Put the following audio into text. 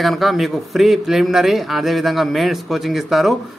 కనుక మీకు free preliminary అదేవిధంగా మెయిన్స్ కోచింగ్ ఇస్తారు.